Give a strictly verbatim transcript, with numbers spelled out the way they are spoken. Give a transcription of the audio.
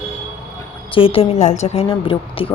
যেহেতু আমি লাল চা খাই না, বিরক্তিকর।